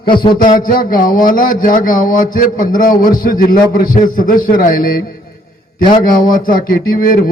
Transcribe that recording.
का स्वतःच्या गावाला, ज्या गावाचे 15 वर्ष जिल्हा परिषद सदस्य राहिले, त्या गावाचा केटीवेर.